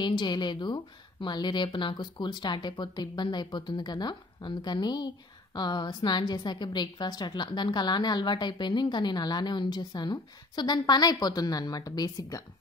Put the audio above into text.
ఏం చేయలేదు, మళ్ళీ రేపు నాకు స్కూల్ స్టార్ట్ అయిపోతే ఇబ్బంది అయిపోతుంది కదా, అందుకని స్నానం చేశాకే బ్రేక్ఫాస్ట్ అట్లా దానికి అలానే అలవాటు అయిపోయింది. ఇంకా నేను అలానే ఉంచేసాను. సో దాని పని అయిపోతుంది అనమాట బేసిక్గా.